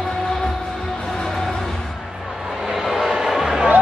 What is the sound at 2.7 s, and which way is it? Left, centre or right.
Train, centre.